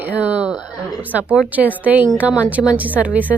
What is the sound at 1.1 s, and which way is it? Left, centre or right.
A woman's voice, centre.